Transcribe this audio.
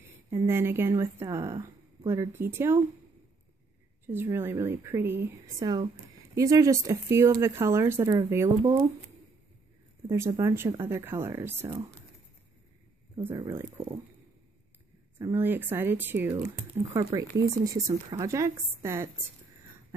And then again with the glitter detail, which is really, really pretty. So these are just a few of the colors that are available, but there's a bunch of other colors, so those are really cool. So I'm really excited to incorporate these into some projects that